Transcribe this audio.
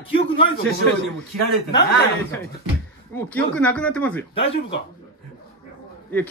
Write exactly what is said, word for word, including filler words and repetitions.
記憶ないぞ。師匠にも切られてない。もう記憶なくなってますよ。大丈夫か。いや。